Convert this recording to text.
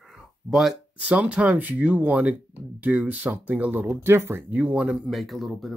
But sometimes you want to do something a little different. You want to make a little bit of